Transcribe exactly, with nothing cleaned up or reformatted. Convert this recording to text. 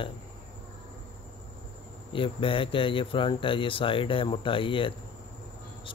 ये बैक है, ये फ्रंट है, ये साइड है, मोटाई है।